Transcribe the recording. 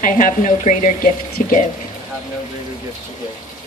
I have no greater gift to give. I have no greater gift to give.